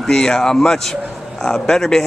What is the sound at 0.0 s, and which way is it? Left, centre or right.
Speech, centre.